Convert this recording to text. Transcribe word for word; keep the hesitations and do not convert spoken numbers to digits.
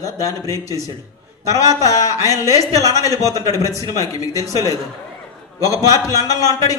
దాన్ని బ్రేక్ చేశాడు. తర్వాత ఆయన లేస్తే లండన్ వెళ్ళిపోతుంటాడు ప్రతి సినిమాకి, మీకు తెలుసో లేదు. ఒక పార్ట్ లండన్లో అంటాడు.